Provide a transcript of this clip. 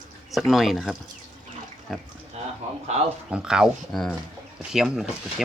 สักหน่อยนะครับ ครับ หอมขาว หอมขาวกระเทียมนะครับกระเทียม